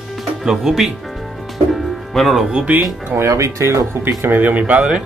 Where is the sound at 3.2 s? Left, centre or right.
Right.